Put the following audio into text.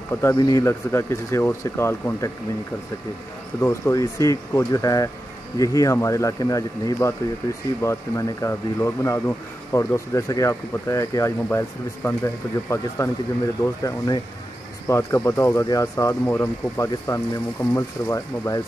पता भी नहीं लग सका, किसी से और से कॉल कॉन्टेक्ट भी नहीं कर सके। तो दोस्तों इसी को जो है यही हमारे इलाके में आज एक नई बात हुई है, तो इसी बात पे मैंने कहा व्लॉग बना दूँ। और दोस्तों जैसे कि आपको पता है कि आज मोबाइल सर्विस बंद है, तो जो पाकिस्तान के जो मेरे दोस्त हैं उन्हें इस बात का पता होगा कि आज 7 मुहर्रम को पाकिस्तान में मुकम्मल मोबाइल।